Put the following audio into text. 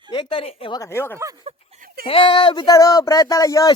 एक तरी हे बघा, हे बघा, हे मित्रांनो, प्रयत्नाला यश.